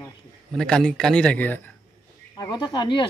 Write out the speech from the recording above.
মানে কানি কানি থাকে। আগতে কানি।